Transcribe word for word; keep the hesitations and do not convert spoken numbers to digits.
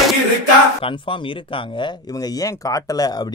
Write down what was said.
Confirm இருக்காங்க. இவங்க ஏன் காட்டலை? அப்படி.